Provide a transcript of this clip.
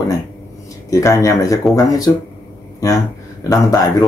Này thì các anh em này sẽ cố gắng hết sức nha, đăng tải video.